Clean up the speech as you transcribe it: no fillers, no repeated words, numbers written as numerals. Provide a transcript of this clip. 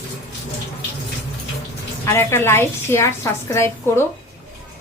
আর একটা like, share, subscribe করো।